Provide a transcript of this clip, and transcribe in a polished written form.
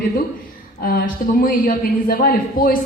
Чтобы мы ее организовали в поиск.